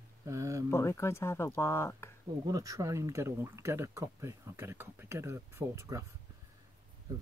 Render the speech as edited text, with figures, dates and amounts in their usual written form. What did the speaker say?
But we're going to have a walk. We're going to try and get a photograph of